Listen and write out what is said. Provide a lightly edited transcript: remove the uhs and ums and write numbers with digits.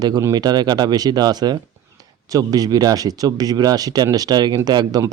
দেখুন মিটারে কাটা বেশি দেওয়া আছে, 2482, 2482 ট্রানজিস্টারে কিন্তু একদম।